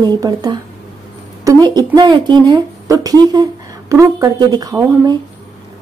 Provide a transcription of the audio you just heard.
नहीं पड़ता। तुम्हें इतना यकीन है तो ठीक है, प्रूफ करके दिखाओ हमें।